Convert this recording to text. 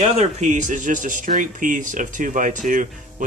The other piece is just a straight piece of 2x2 with